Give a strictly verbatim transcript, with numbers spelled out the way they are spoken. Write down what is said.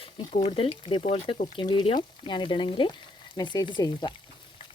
ഇനി കൂടുതൽ ഇതേപോലത്തെ കുക്കിംഗ് വീഡിയോ ഞാൻ ഇടണമെങ്കിൽ മെസ്സേജ് ചെയ്യുക.